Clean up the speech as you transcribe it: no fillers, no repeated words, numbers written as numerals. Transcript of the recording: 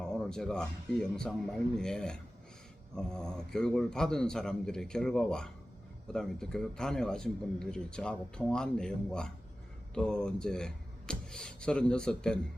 오늘 제가 이 영상 말미에 교육을 받은 사람들의 결과와 그 다음에 또 교육 다녀가신 분들이 저하고 통화한 내용과 또 이제 36된.